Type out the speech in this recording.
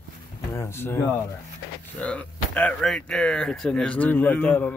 Yeah, see? Got her. So that right there. It's in the groove like that on.